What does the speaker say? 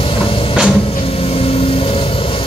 (no speech)